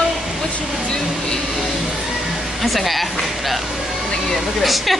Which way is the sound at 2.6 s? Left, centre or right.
Centre.